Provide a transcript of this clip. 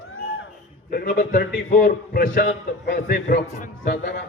Trunk number 34 Prashant Fase from Satara.